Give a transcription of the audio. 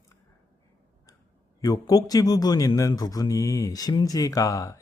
요 꼭지 부분 있는 부분이 심지가